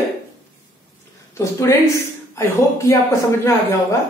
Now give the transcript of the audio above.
तो students, I hope कि आपको समझ में आ गया होगा।